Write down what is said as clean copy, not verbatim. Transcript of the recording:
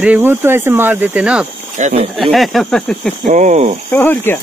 वो तो ऐसे मार देते ना आप। ओ। और क्या।